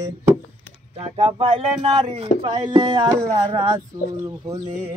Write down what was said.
টাকা পাইলে নারী পাইলে আল্লাহ রাসূল ভুলে।